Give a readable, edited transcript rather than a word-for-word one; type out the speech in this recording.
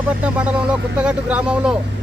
పట్నం మండలంలో కొత్తగట్టు గ్రామంలో